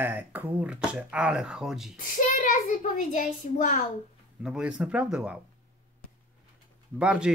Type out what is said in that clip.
Kurczę, ale chodzi. 3 razy powiedziałeś wow. No bo jest naprawdę wow. Bardziej.